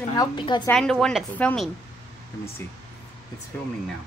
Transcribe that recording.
Help because I'm the one that's filming. Let me see. It's filming now.